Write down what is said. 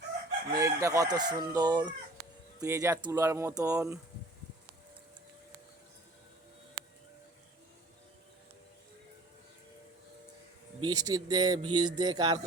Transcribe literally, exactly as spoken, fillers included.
মেঘটা কত সুন্দর, পেঁজা তুলার মতন। বৃষ্টিতে ভিজতে কার।